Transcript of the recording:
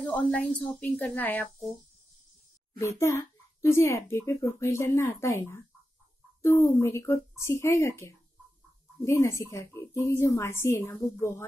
जो online shopping करना है आपको। बेटा, तुझे FB पे प्रोफाइल डालना आता है ना, तो मेरे को सिखाएगा क्या? देना सिखा के। तेरी जो मासी है ना, वो बहुत।